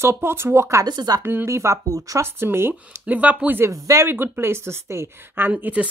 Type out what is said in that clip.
Support worker. This is at Liverpool. Trust me, Liverpool is a very good place to stay, and it is.